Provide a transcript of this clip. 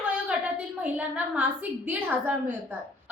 वयोगटातील महिलांना मासिक 1,500 मिळतात.